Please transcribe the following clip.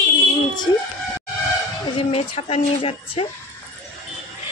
নিয়ে নিচ্ছি। এই যে মেয়ে ছাতা নিয়ে যাচ্ছে।